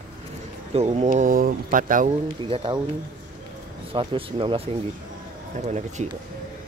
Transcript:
Untuk umur 4 tahun, 3 tahun, RM119. Warna kecil tu.